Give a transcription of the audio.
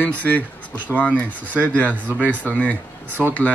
Nemci, spoštovani sosedje z obeh strani Sotle.